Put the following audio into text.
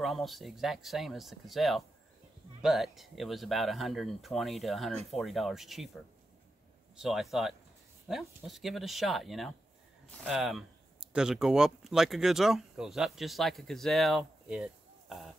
Almost the exact same as the Gazelle, but it was about $120 to $140 cheaper. So I thought, well, let's give it a shot, you know. Does it go up like a Gazelle? Goes up just like a Gazelle. It